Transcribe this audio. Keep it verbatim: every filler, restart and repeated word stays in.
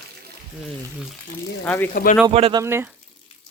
હમ હમ. આવી ખબર ન પડે તમને?